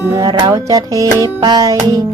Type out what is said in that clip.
เมื่อเราจะเทไป